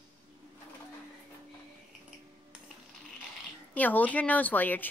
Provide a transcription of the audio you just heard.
Yeah, hold your nose while you're chewing.